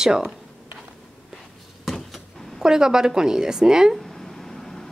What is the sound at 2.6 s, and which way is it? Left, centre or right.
A woman's voice, centre.